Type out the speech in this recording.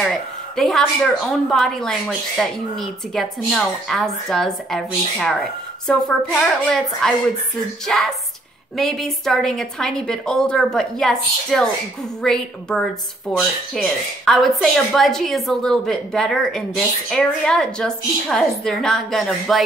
They have their own body language that you need to get to know, as does every parrot. So for parrotlets, I would suggest maybe starting a tiny bit older, but yes, still great birds for kids. I would say a budgie is a little bit better in this area just because they're not gonna bite.